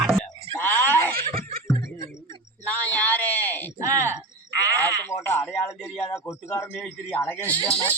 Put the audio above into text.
நான் யாரு? போட்ட அடையாளம் தெரியாத கொத்துக்கார மேஸ்திரி அழகேஷ்.